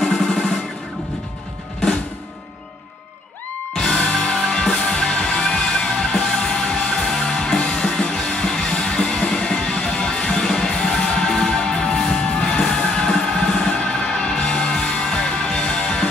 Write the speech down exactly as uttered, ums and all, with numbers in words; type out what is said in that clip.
(no speech)